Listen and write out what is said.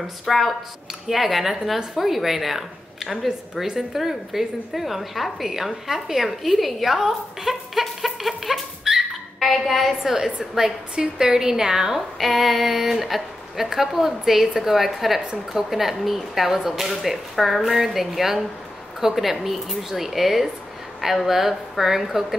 Sprouts. Yeah, I got nothing else for you right now. I'm just breezing through, breezing through. I'm happy, I'm happy, I'm eating, y'all. All right guys, so it's like 2:30 now, and a couple of days ago I cut up some coconut meat that was a little bit firmer than young coconut meat usually is. I love firm coconut.